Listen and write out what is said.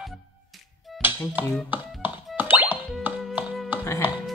Thank you.